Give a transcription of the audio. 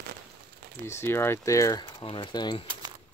You see right there on our thing.